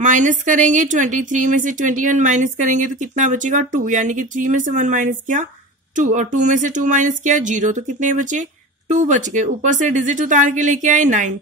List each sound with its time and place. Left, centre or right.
0.0 s speech: right